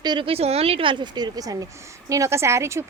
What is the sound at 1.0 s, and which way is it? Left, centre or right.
Speech, right.